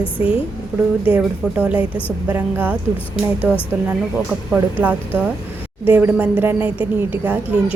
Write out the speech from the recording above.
ఇప్పుడు దేవుడి ఫోటోలు అయితే శుభ్రంగా తుడుచుకుని అయితే వస్తున్నాను ఒక పొడి క్లాత్తో. దేవుడి మందిరాన్ని అయితే నీట్గా క్లీన్.